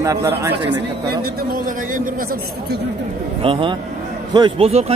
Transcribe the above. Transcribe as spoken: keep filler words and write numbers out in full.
Narxlari anchagina kattaroq. Emdirdim, hozirga emdirmasam suti to'kilib turibdi. Aha. Xo'sh, bozor.